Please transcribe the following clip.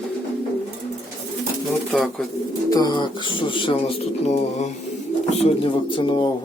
Ну так от. Так, що ще у нас тут нового? Сьогодні вакцинував.